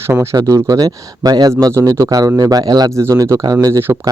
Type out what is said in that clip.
সমস্যা দূর করে, বা অ্যাজমাজনিত কারণে বা অ্যালার্জিজনিত কারণে যেসব।